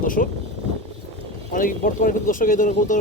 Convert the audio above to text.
দর্শক। অনেক বর্তমানে কিন্তু দর্শক এই ধরনের কবুতর।